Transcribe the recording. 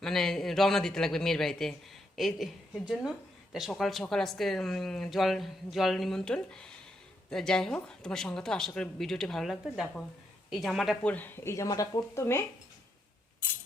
মানে রওনা দিতে লাগবে মেয়ের বাড়িতে। এর জন্য তাই সকাল সকাল আজকে জল জল নিমন্ত্রণ। তা যাই হোক, তোমার সঙ্গে তো আশা করি ভিডিওটি ভালো লাগবে। দেখো এই জামাটা পরতো মেয়ে।